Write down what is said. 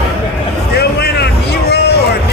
Still waiting on Nero or